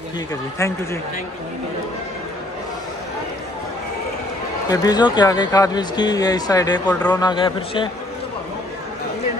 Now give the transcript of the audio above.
ठीक है जी, thank you ji. Thank you. ये बीजों के आगे खाद बीज की, ये इस साइड एक और ड्रोन आ गया फिर से।